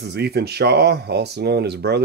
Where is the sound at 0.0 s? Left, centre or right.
Right.